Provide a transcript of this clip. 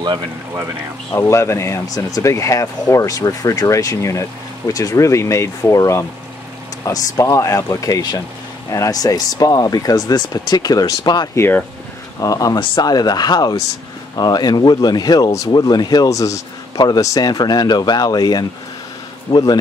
11 amps. 11 amps, and it's a big half-horse refrigeration unit, which is really made for a spa application. And I say spa because this particular spot here on the side of the house in Woodland Hills. Woodland Hills is part of the San Fernando Valley, and Woodland